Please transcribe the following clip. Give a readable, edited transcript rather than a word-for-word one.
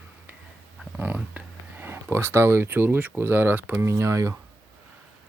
От. Поставив цю ручку, зараз поміняю.